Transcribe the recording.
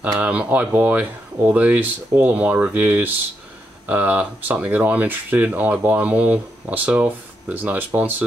I buy all these, all of my reviews, something that I'm interested in, I buy them all myself. There's no sponsors.